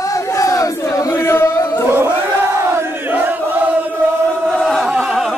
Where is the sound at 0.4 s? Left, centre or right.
Left.